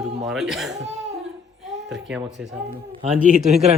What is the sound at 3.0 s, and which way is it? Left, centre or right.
Speech, right.